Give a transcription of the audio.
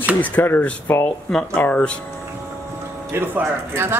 Cheese cutter's fault, not ours. It'll fire up here.